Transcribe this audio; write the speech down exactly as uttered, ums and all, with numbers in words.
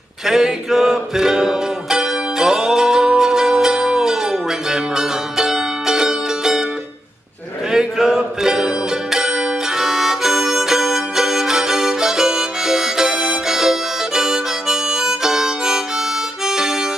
Take a pill. Oh, remember. Take a pill.